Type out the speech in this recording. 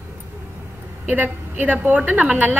இதை போட்டு நம்ம நல்லா